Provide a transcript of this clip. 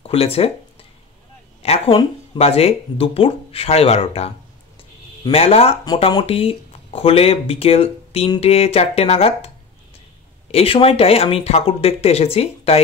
খুলেছে। এখন বাজে দুপুর 12:30। মেলা মোটামুটি খোলে বিকেল 3টে 4টে নাগাদ। এই সময়টায় আমি ঠাকুর দেখতে এসেছি, তাই।